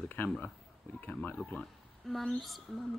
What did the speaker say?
The camera, what your cat might look like. Mum